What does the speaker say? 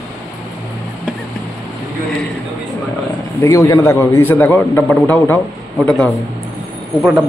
দেখি ওইখানে দেখো, ইসে দেখো, ডাব্বাটা উঠাও, উঠাও, ওটাতে হবে উপরে ডাব্বা।